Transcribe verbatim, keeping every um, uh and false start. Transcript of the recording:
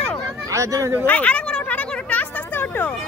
আরেকবার ওঠো, আরেকবার ওঠো, আস্তে আস্তে ওঠো।